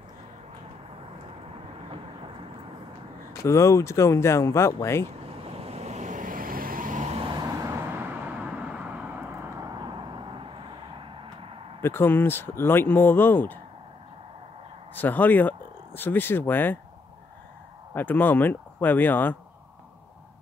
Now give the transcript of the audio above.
The road's going down that way. Becomes Lightmoor Road. So this is where, at the moment, where we are.